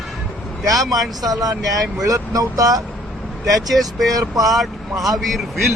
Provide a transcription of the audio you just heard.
त्या माणसाला न्याय मिळत नव्हता. त्याचे spare part Mahavir wheel.